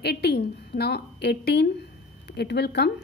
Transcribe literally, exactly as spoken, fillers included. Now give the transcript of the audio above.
eighteen. Now eighteen, it will come.